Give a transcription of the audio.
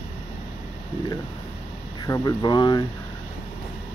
Yeah, trumpet vine.